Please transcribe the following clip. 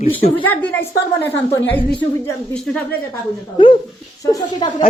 বিষ্ণু পূজার দিন আইজ তোর মনে শান্ত নি, আইজ বিষ্ণু পূজা, বিষ্ণু ঠাকুরে যেতা কইন তা। সরস্বতী ঠাকুরে।